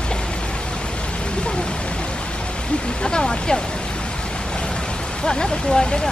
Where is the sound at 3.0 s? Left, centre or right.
Centre.